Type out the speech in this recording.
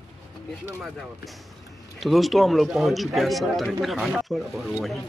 तो दोस्तों हम लोग पहुंच चुके हैं 70 घाट पर और वहीं।